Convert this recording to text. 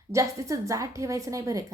जास्तीचं जाड ठेवायचं नाही बरं का.